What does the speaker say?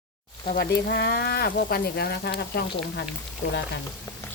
สวัสดีค่ะพบกันอีกแล้วนะคะ กับช่องพงพันธ์ตุลากัน